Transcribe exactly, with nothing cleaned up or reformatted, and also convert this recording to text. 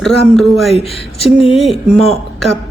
ร่ำรวย ชิ้นนี้เหมาะกับ